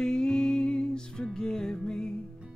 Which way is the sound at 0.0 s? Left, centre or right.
Centre.